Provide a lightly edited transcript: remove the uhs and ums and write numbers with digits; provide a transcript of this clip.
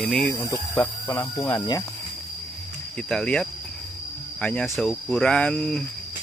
Ini untuk bak penampungannya. Kita lihat hanya seukuran.